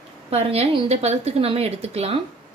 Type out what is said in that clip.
பாருங்க, இந்த பதத்துக்கு நம்ம எடுத்துக்கலாம்.